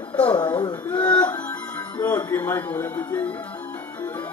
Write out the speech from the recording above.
Toda, boludo. No, qué mal como la metí ahí.